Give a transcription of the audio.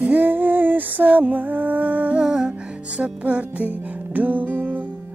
Sama seperti dulu.